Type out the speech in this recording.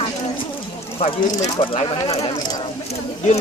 ขอยื่นมือกดไลค์มาให้หน่อยได้ไหมครับ ยื่น